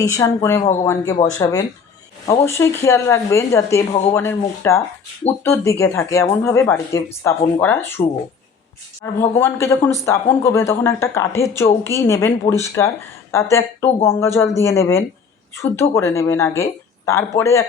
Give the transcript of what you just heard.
ঈশান কোণে ভগবানকে বসাবেন। অবশ্যই খেয়াল রাখবেন যাতে ভগবানের মুখটা উত্তর দিকে থাকে, এমনভাবে বাড়িতে স্থাপন করা শুভ। আর ভগবানকে যখন স্থাপন করবেন তখন একটা কাঠের চৌকি নেবেন পরিষ্কার, তাতে একটু গঙ্গা জল দিয়ে নেবেন, শুদ্ধ করে নেবেন আগে। তারপরে।